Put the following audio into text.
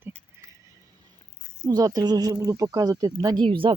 Ну, завтра вже буду показувати. Надіюсь, завтра.